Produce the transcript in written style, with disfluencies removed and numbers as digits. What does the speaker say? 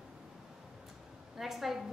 The next 5